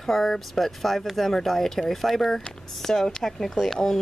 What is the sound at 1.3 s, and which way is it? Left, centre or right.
Speech, centre.